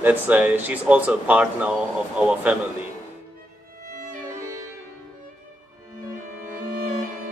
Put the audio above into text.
Let's say she's also a part now of our family.